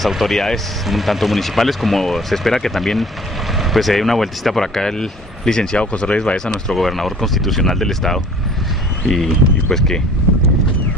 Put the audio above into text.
Autoridades, tanto municipales como se espera que también pues se dé una vueltecita por acá el licenciado José Reyes Baeza, nuestro gobernador constitucional del estado, y pues que